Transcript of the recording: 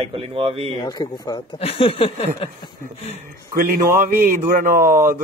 Quelli nuovi. È anche gufata. Quelli nuovi durano.